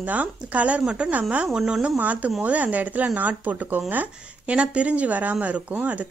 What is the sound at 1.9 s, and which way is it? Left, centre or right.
Speech, right.